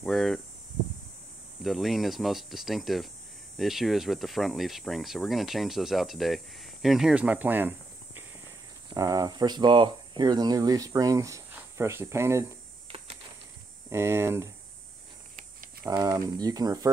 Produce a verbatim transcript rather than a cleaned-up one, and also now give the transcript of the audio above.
where the lean is most distinctive. The issue is with the front leaf springs, so we're gonna change those out today. Here and here's my plan. Uh, first of all, here are the new leaf springs, freshly painted, and um, you can refer